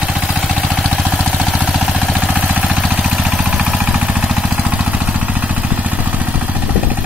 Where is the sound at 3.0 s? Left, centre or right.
Centre.